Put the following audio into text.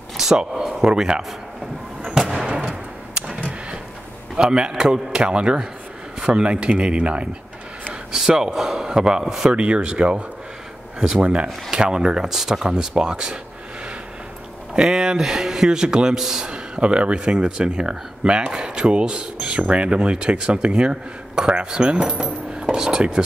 So, what do we have? A Matco calendar from 1989. So, about 30 years ago is when that calendar got stuck on this box. And here's a glimpse of everything that's in here. Mac tools, just randomly take something here. Craftsman, just take this.